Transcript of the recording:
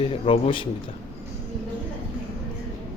로봇입니다.